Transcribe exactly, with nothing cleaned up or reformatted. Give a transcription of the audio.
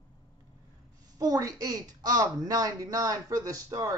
forty-eight of ninety-nine for the Stars.